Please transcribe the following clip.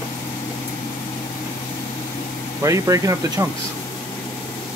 Why are you breaking up the chunks?